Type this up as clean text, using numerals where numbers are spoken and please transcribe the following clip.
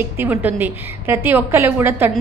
శక్తి ఉంటుంది. ప్రతి ఒక్కరు కూడా.